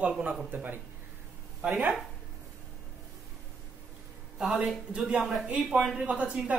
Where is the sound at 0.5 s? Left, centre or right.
Right.